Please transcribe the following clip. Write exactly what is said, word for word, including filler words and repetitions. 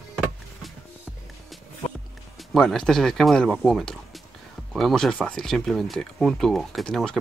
Bueno, este es el esquema del vacuómetro. Como vemos es fácil, simplemente un tubo que tenemos que